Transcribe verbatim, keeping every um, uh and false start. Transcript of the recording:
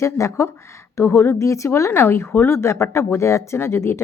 দেখো তো হলুদ দিয়েছি বলে না ওই হলুদ ব্যাপারটা বোঝা যাচ্ছে না, যদি এটা।